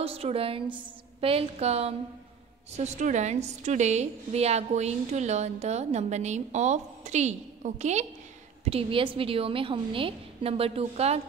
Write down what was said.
Students, welcome. So students, today we are going to learn the number name of 3. Okay? Previous video में हमने number 2 का